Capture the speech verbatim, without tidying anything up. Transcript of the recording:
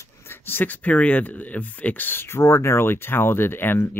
Sixth period, extraordinarily talented and